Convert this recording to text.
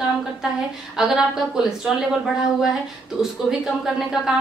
काम करता है। अगर आपका कोलेस्ट्रॉल लेवल बढ़ा हुआ है तो उसको भी कम करने का काम।